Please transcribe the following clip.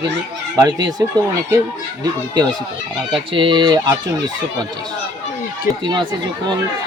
বাড়িতে এসেও কেউ অনেকে কেওয়াইসি করে। আমার কাছে 4850 প্রতি মাসে যখন।